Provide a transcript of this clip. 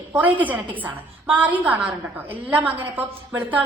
കുറേയൊക്കെ ജനറ്റിക്സ് ആണ്, മാറിയും കാണാറുണ്ട് കേട്ടോ. എല്ലാം അങ്ങനെ ഇപ്പൊ വെളുത്ത.